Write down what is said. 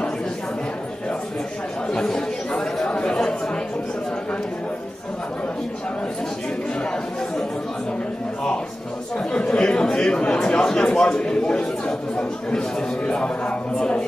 Eben, jetzt, ja, jetzt war ich.